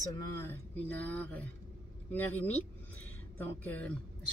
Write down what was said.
Seulement une heure, 1h30. Donc, je